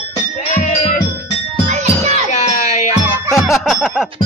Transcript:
Kaya.